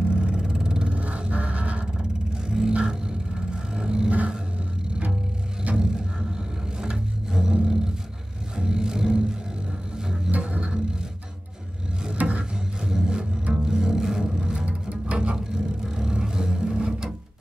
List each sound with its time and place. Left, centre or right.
0.1 s vehicle: right
0.9 s vehicle: right
2.4 s vehicle: centre
5.8 s music: centre
7.6 s roar: centre
8.5 s music: centre
12.2 s a sound: right
12.5 s music: centre
14.4 s music: right
15.3 s music: centre